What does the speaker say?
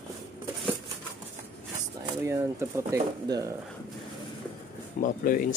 Styro yan to protect the muffler.